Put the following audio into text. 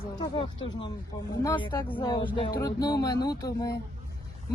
Так, а хто ж нам поможе? У нас так завжди, в трудну минуту ми.